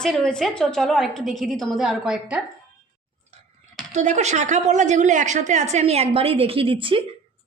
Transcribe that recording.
রয়েছে। তো চলো আরেকটু দেখিয়ে দিই তোমাদের আর কয়েকটা। তো দেখো শাখা পলা যেগুলো একসাথে আছে আমি একবারেই দেখিয়ে দিচ্ছি।